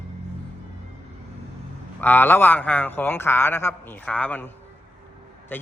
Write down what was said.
ระหว่างห่างของขานะครับนี่ขามัน